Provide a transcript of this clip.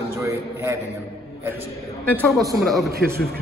Enjoy having him at the school. And talk about some of the other kids who've